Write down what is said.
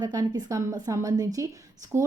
పథకానికి సంబంధించి స్కూల్.